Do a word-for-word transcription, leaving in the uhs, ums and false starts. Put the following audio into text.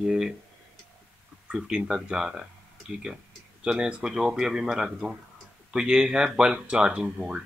ये फिफ्टीन तक जा रहा है, ठीक है। चलें इसको जो भी अभी मैं रख दूँ, तो ये है bulk charging volt.